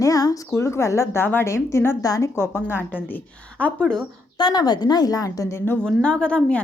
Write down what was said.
స్కూల్కి వెళ్ళొద్దా, వాడేం తినొద్దా అని కోపంగా అంటుంది. అప్పుడు తన వదిన ఇలా అంటుంది, నువ్వు ఉన్నావు కదా మీ.